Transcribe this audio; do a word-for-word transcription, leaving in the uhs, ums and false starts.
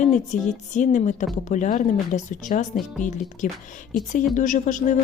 Є цінними та популярними для сучасних підлітків, і це є дуже важливим.